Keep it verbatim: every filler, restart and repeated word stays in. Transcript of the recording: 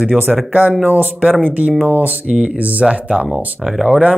Dispositivos cercanos, permitimos y ya estamos. A ver ahora.